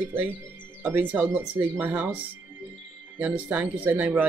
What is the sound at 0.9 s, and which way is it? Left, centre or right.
Speech, right.